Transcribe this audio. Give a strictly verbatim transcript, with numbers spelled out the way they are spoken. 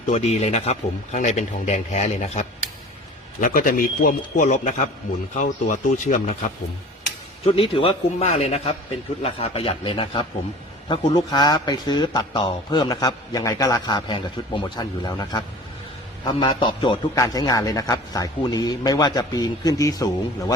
ตัวดีเลยนะครับผมข้างในเป็นทองแดงแท้เลยนะครับ แล้วก็จะมีขั้วขั้วลบนะครับ หมุนเข้าตัวตู้เชื่อมนะครับผม ชุดนี้ถือว่าคุ้มมากเลยนะครับ เป็นชุดราคาประหยัดเลยนะครับผมถ้าคุณลูกค้าไปซื้อตัดต่อเพิ่มนะครับ ยังไงก็ราคาแพงกว่าชุดโปรโมชั่นอยู่แล้วนะครับ ทำมาตอบโจทย์ทุกการใช้งานเลยนะครับ สายคู่นี้ไม่ว่าจะปีนขึ้นที่สูงหรือว่า